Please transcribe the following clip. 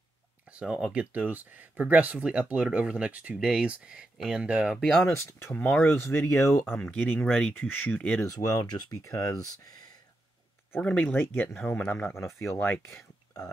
So I'll get those progressively uploaded over the next 2 days. And be honest, tomorrow's video, I'm getting ready to shoot it as well, just because we're going to be late getting home and I'm not going to feel like